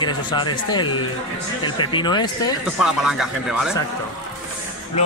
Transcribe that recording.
Quieres usar este, el pepino este. Esto es para la palanca, gente, ¿vale? Exacto.